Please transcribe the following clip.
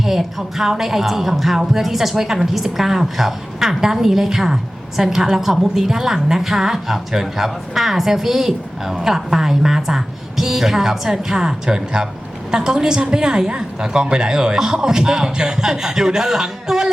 เพจของเขาใน IG ของเขาเพื่อที่จะช่วยกันวันที่ 19 ครับ อ่ะด้านนี้เลยค่ะเชิญค่ะเราขอมุมนี้ด้านหลังนะคะ อ้าวเชิญครับ เซลฟี่ เอา กลับไปมาจ้ะพี่ เชิญครับ คะเชิญค่ะ เชิญครับ ตากล้องดิฉันไปไหนอะ ตากล้องไปไหนเอ่ย อ๋อโอเค อ้าวเชิญ อยู่ด้านหลัง ตัว